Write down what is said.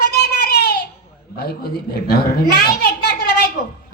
देणार आहे. बायको ती भेटणार नाही. नाही भेटणार तुला बायको.